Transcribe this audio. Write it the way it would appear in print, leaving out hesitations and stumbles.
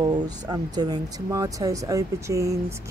I'm doing tomatoes, aubergines,